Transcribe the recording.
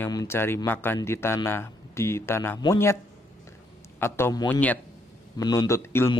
Yang mencari makan di tanah monyet, atau monyet menuntut ilmu.